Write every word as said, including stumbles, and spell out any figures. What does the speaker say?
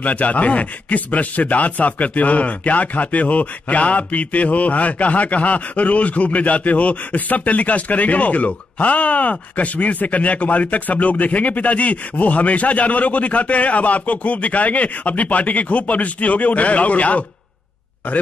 चाहते हैं, किस ब्रश से दांत साफ करते हो, हाँ। क्या खाते हो, क्या पीते हो, हाँ। कहाँ कहाँ रोज घूमने जाते हो, सब टेलीकास्ट करेंगे वो लोग। हाँ, कश्मीर से कन्याकुमारी तक सब लोग देखेंगे पिताजी। वो हमेशा जानवरों को दिखाते हैं, अब आपको खूब दिखाएंगे, अपनी पार्टी की खूब पब्लिसिटी होगी। उन्हें बुलाओ क्या? अरे।